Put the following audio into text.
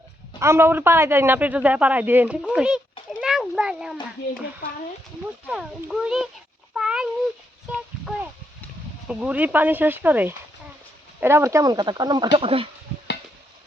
আমরা ওর পাড়াই যাই না, আপনি একটু যায় পাড়াই দিন, ঠিক আছে? গুড়ি নাকবা না মা, বুঝছো? গুড়ি পানি শেষ করে। গুড়ি পানি শেষ করে, এটা আবার কেমন কথা? কোন নম্বর কথা?